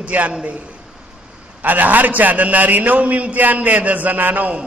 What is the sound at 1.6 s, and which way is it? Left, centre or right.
A man's voice, right.